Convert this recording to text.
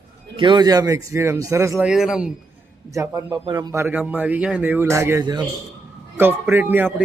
કેવો છે આમ એક્સપિરિયન્સ? સરસ લાગે છે ને? આમ જાપાન બાપાન આમ બાર ગામમાં આવી ગયા ને એવું લાગે છે. આમ કફ પરેડની આપણી.